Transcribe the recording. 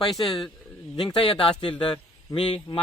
पैसे जिंकता येत असतील तर मी.